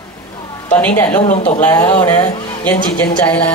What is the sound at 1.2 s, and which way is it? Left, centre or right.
Speech, left.